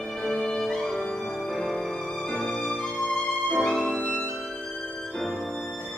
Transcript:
(no speech)